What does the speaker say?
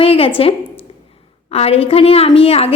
হয়ে গেছে। আর এখানে আমি আগে